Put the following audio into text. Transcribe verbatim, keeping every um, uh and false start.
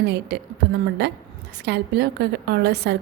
ആയിട്ട് ഇപ്പം നമ്മുടെ സ്കാൽപ്പിലൊക്കെ ഉള്ള.